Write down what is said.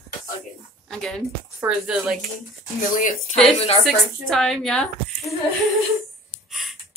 Again. Again. For the, like, millionth time in our friendship. sixth Time, yeah.